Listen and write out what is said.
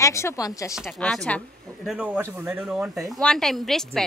150 টাকা। আচ্ছা, এটা হলো ওয়াশেবল না, এটা হলো one time breast pad.